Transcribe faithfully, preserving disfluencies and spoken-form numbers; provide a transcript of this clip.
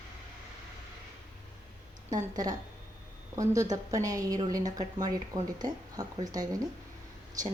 ನಂತರ ಒಂದು ದಪ್ಪನೆಯ ಈರುಳ್ಳಿನ ಕಟ್ ಮಾಡಿ ಇಟ್ಕೊಂಡಿದ್ದೆ, ಹಾಕ್ಕೊಳ್ತಾ ಇದ್ದೀನಿ.